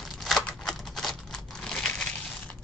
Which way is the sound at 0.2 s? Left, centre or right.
Centre.